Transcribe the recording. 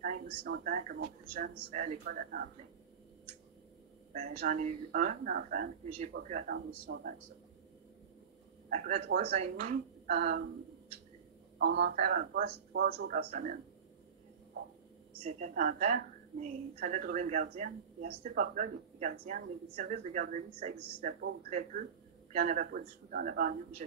Tant et aussi longtemps que mon plus jeune serait à l'école à temps plein. Ben, j'en ai eu un enfant, puis j'ai pas pu attendre aussi longtemps que ça. Après 3 ans et demi, on m'a offert un poste 3 jours par semaine. C'était tentant, mais il fallait trouver une gardienne. Et à cette époque-là, les gardiennes, les services de garderie, ça n'existait pas ou très peu. Puis il n'y en avait pas du tout dans la banlieue où j'habitais.